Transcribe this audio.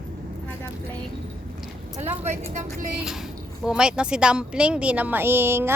Ah, dumpling. Alam ba ito dumpling? Bumait na si Dumpling, di na maingay.